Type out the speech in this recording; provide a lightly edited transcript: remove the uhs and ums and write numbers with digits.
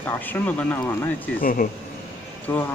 आश्रम में बना हुआ ना ये चीज़, तो।